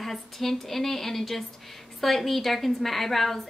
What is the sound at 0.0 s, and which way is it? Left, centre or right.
A woman's voice, centre.